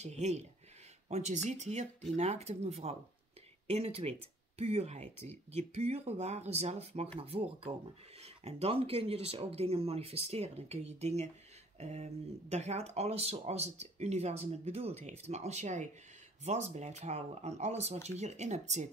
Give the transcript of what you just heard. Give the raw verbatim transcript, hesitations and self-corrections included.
Je helen. Want je ziet hier die naakte mevrouw in het wit. Puurheid. Je pure ware zelf mag naar voren komen. En dan kun je dus ook dingen manifesteren. Dan kun je dingen... Um, daar gaat alles zoals het universum het bedoeld heeft. Maar als jij vast blijft houden aan alles wat je hierin hebt zitten.